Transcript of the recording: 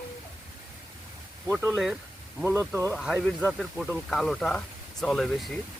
পটলের মূলত হাইব্রিড জাতের পটল কালোটা চলে বেশি।